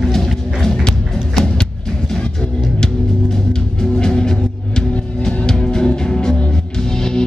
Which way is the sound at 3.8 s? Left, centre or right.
Centre.